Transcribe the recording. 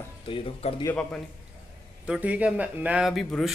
तो ये तो कर दिया पापा ने। तो ठीक है, मैं अभी ब्रश।